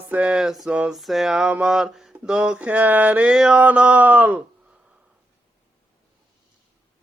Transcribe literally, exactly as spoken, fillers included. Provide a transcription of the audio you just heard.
চলছে আমার দুঃখেরই অনল।